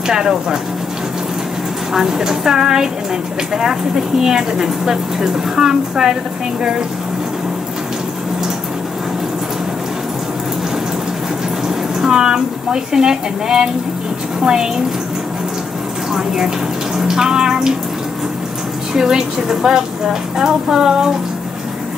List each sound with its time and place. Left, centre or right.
0.1 s speech: centre
2.0 s speech: centre
11.6 s speech: centre
16.1 s speech: centre
18.9 s speech: centre